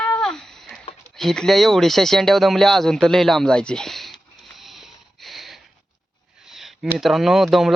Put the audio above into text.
इथल्या एवढीशा शेंड्यावर दमल्या, अजून तर लय लांब जायचे. मित्रांनो, दम.